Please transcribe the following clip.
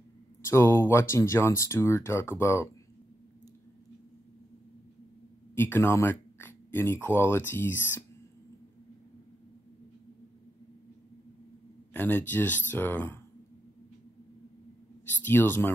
So watching Jon Stewart talk about economic inequalities, and it just steals my